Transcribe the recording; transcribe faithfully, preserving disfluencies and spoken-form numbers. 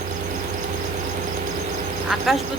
আকাশ।